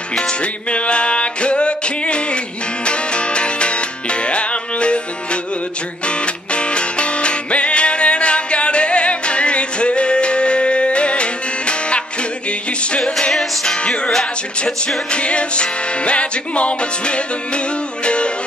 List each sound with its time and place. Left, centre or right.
0.3 s music: left
13.3 s music: centre
13.7 s music: left